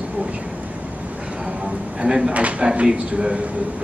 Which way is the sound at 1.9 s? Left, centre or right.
Centre.